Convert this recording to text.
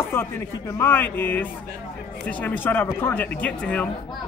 Also, a thing to keep in mind is, since you're going to be trying to have a Chronojet to get to him,